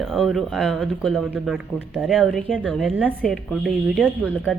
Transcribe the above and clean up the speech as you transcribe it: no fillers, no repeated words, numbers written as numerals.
ಅವರು ಅನುಕೂಲವನ್ನು ಮಾಡಿಕೊಡ್ತಾರೆ. ಅವರಿಗೆ ನಾವೆಲ್ಲ ಸೇರಿಕೊಂಡು ಈ ವಿಡಿಯೋದ ಮೂಲಕ.